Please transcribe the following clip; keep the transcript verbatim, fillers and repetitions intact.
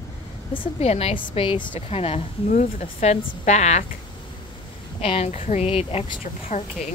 This would be a nice space to kinda move the fence back and create extra parking.